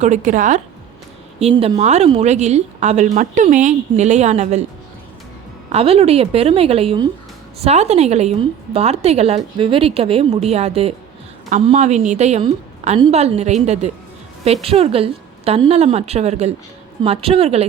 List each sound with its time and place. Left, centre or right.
0.0 s a woman's voice: right
5.7 s a woman's voice: right